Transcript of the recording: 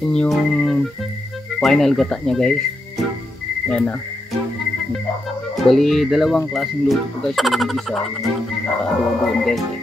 Yung final gata niya guys. Yan na. Bali dalawang klaseng luto to guys. Yung isa yung naka-adobo yun guys.